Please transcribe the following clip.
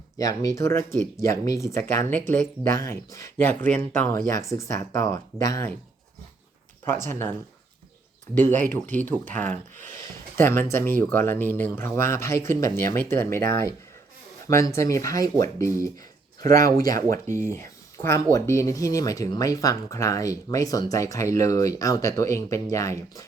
อยากมีธุรกิจ อยากมีกิจการเล็กๆได้ อยากเรียนต่อ อยากศึกษาต่อได้ เพราะฉะนั้น ดื้อให้ถูกที่ถูกทาง แต่มันจะมีอยู่กรณีหนึ่งเพราะว่าไพ่ขึ้นแบบนี้ไม่เตือนไม่ได้ มันจะมีไพ่อวดดี เราอย่าอวดดี ความอวดดีในที่นี้หมายถึงไม่ฟังใคร ไม่สนใจใครเลย เอาแต่ตัวเองเป็นใหญ่